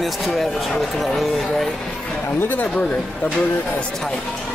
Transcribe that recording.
To it, which really comes out really, really great. And look at that burger. That burger is tight.